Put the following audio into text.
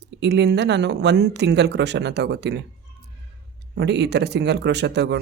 ಇಲ್ಲಿಂದ ನಾನು ಒಂದು ಸಿಂಗಲ್ ಕ್ರೋಶನ ತಗೋತೀನಿ. ನೋಡಿ, ಈ ಥರ ಸಿಂಗಲ್ ಕ್ರೋಶ ತಗೊಂಡು.